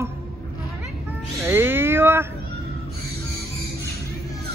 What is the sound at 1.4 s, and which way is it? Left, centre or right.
Speech, centre.